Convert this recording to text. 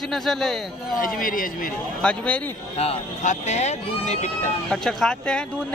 नस्ल है? अजमेरी। अजमेरी। अजमेरी। हाँ, खाते हैं दूध नहीं पीते। अच्छा, खाते हैं दूध।